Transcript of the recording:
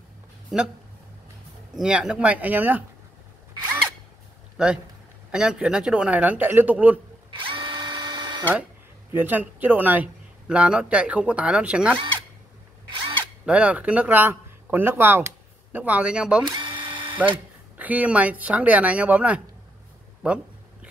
Nấc nhẹ, nấc mạnh anh em nhé. Đây, anh em chuyển sang chế độ này là nó chạy liên tục luôn. Đấy, chuyển sang chế độ này là nó chạy không có tải, nó sẽ ngắt. Đấy là cái nước ra. Còn nước vào thì anh em bấm. Đây, khi mà sáng đèn này anh em bấm này, bấm.